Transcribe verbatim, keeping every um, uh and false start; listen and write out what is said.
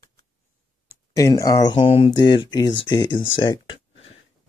In our home there is a insect.